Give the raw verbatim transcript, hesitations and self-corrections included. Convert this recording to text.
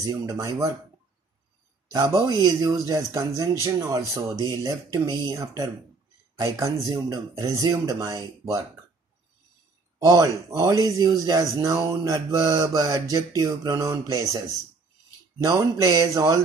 Resumed my work. The above is used as conjunction also. They left me after I consumed, resumed my work. All. All is used as noun, adverb, adjective, pronoun places. Noun place all.